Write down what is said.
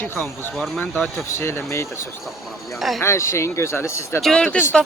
Xanımız var. Mən daha tövsiyə eləməyi də söz tapmıram. Yəni hər şeyin gözəli sizdədir. Gördünüz, bax.